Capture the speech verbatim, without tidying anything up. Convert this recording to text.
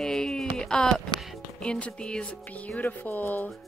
Up into these beautiful